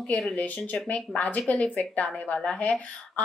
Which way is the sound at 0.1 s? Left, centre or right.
Centre.